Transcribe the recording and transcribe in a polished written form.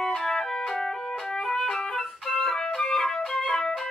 (no speech)